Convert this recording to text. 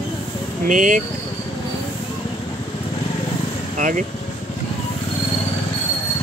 Make आगे।